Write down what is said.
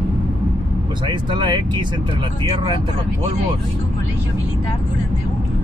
Pues ahí está la X entre la tierra, entre los polvos. Heroico Colegio Militar durante un minuto.